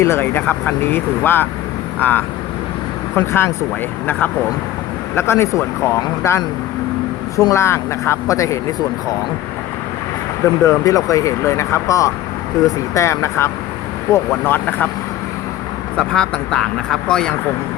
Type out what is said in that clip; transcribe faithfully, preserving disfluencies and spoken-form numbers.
เลยนะครับคันนี้ถือว่าอ่า ค่อนข้างสวยนะครับผมแล้วก็ในส่วนของด้าน ช่วงล่างนะครับ ก็จะเห็นในส่วนของ เดิมๆที่เราเคยเห็นเลยนะครับ ก็คือสีแต้มนะครับ พวกหัวน็อตนะครับ สภาพต่างๆนะครับ ก็ยังคง